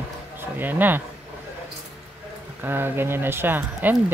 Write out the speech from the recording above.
So, yan na. Nakaganyan na siya. And